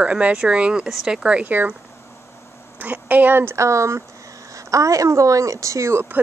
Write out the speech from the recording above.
A measuring stick right here. And I am going to put